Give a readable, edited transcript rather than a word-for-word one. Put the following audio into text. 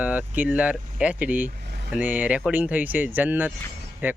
Killer HD અને recording થયું છે જન્નત.